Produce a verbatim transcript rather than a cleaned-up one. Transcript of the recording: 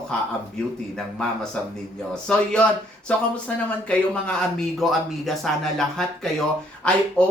Ang beauty ng Mama Sam ninyo. So, yon. So, kamusta naman kayo, mga amigo, amiga? Sana lahat kayo ay